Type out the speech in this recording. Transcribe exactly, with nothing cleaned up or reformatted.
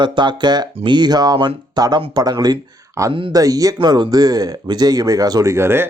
தாக்க, மீகாமன், தடம் படங்களின் அந்த இயக்குனர் வந்து விஜய் கிபேகா சொல்லியிருக்காரு.